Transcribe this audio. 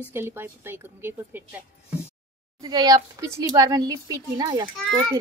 इसके लिपाई पुताई करूंगी एक बार फिर से। तो आप पिछली बार मैंने लिपी थी ना या, तो फिर।